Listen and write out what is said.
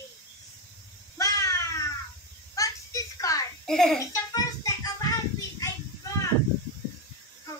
Wow! What's this card? It's the first deck of Hot Wheels I bought.